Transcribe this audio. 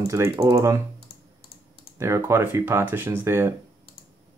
Delete all of them. There are quite a few partitions there.